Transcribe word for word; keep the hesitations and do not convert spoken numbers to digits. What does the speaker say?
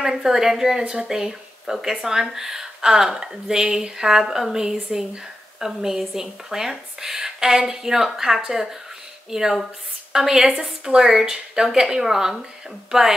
And philodendron is what they focus on. Um, they have amazing, amazing plants, and you don't have to, you know, I mean, it's a splurge, don't get me wrong, but